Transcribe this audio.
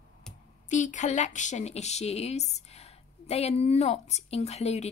The collection issues, they are not included.